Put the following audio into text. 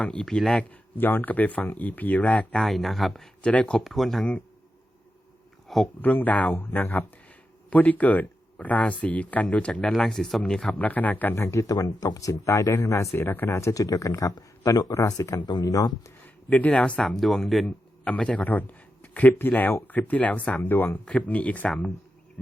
ง EP แรกย้อนกลับไปฟัง EP แรกได้นะครับ จะได้ครบถ้วนทั้ง 6 เรื่องราวนะครับ ผู้ที่เกิดราศีกันดูจากด้านล่างสีส้มนี้ครับลัคนากันทางทิศตะวันตกเฉียงใต้ได้ทั้งราศีลัคนาใช่จุดเดียวกันครับตนุราศีกันตรงนี้เนาะ เดือนที่แล้ว 3 ดวงเดือนไม่ใช่ขอโทษ คลิปที่แล้ว 3 ดวง คลิปนี้อีก 3